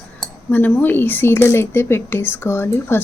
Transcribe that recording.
మనము ఈ సీలలు అయితే పెట్టేసుకోవాలి. ఫస్ట్.